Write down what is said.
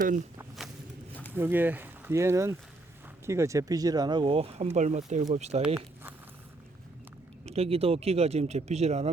여기 뒤에는 기가 잡히질 안 하고 한 발만 떼어 봅시다. 여기도 기가 지금 잡히질 안.